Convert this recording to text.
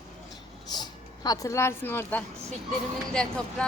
Hatırlarsın orada. Çiçeklerimin de toprağı.